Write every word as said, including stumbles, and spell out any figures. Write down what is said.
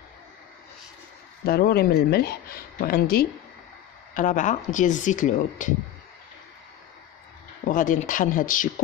ضروري من الملح، وعندي ربعه ديال زيت العود، وغادي نطحن هادشي.